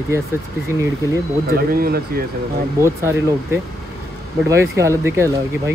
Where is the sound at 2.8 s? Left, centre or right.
Centre.